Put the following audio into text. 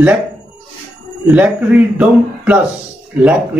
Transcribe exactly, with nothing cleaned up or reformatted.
Lack लैक्रिडोम plus lack.